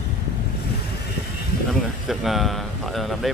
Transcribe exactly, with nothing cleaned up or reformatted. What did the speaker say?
Đây mọi người, dựng uh, họ làm đêm.